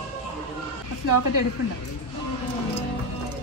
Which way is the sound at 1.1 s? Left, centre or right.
Left.